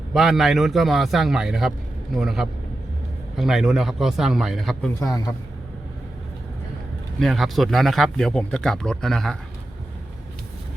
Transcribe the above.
บ้านในนู้นก็มาสร้างใหม่นะครับนู่นนะครับ ข้างในนู้นนะครับ ก็สร้างใหม่นะครับ เพิ่งสร้างครับ เนี่ยครับสุดแล้วนะครับ เดี๋ยวผมจะกลับรถแล้วนะฮะ